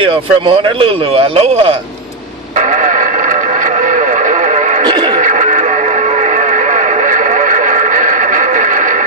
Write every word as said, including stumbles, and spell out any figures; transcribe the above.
From Honolulu. Aloha.